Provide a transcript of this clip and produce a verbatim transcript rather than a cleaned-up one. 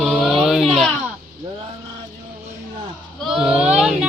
Govinda. Govinda.